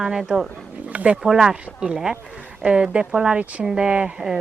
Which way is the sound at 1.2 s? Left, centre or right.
Centre.